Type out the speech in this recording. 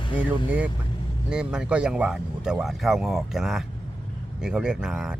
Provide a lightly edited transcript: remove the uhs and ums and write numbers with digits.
นี่รุ่นนี้ นี่มันก็ยังหวานอยู่แต่หวานข้าวงอกใช่ไหม นี่เขาเรียกนา